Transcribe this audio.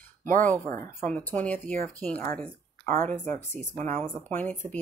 Moreover, from the 20th year of King Artaxerxes, when I was appointed to be